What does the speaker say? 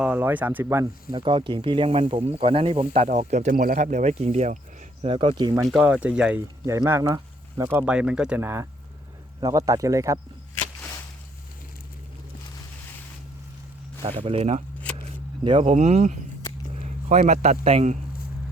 130 วัน แล้วก็กิ่งพี่เลี้ยงมันผมก่อนหน้านี้ผมตัดออกเกือบจะหมดแล้วครับเหลือไว้กิ่งเดียว แล้วก็กิ่งมันก็จะใหญ่ใหญ่มากเนาะแล้วก็ใบมันก็จะหนา เราก็ตัดกันเลยครับ ตัดออกไปเลยเนาะ เดี๋ยวผม ค่อยมาตัดแต่ง